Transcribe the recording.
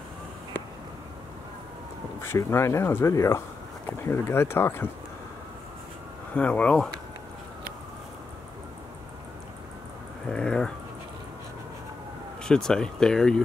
I'm shooting right now is video. I can hear the guy talking. Yeah, well, there. I should say, there you